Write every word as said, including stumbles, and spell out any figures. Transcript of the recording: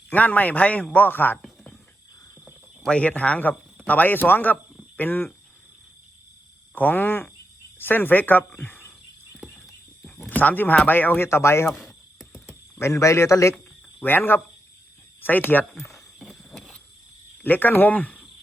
งานไม้ไผ่บ่ขาด ไว้เห็ดหางครับตะไบสองครับ เป็น ของ เส้นเฟกครับ สามสิบห้าใบเอาเห็ดตะไบครับ เป็นใบเรือตะเล็ก แหวนครับ ใส่เถียด เหล็กกันหม